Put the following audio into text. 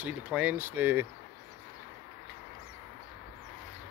See the plans there.